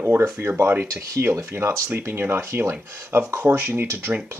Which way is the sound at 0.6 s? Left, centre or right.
Right.